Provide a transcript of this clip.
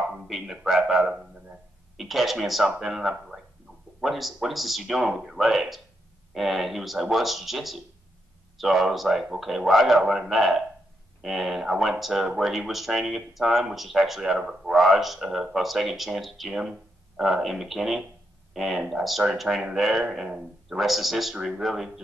Him, beating the crap out of him. And then he'd catch me in something, and I'd be like, what is this you're doing with your legs? And he was like, well, it's jiu-jitsu. So I was like, okay, well, I got to learn that. And I went to where he was training at the time, which is actually out of a garage called Second Chance Gym in McKinney. And I started training there, and the rest is history, really.